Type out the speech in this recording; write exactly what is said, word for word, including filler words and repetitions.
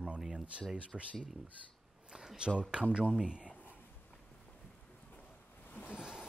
In today's proceedings. So come join me.